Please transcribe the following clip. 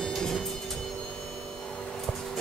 (no speech)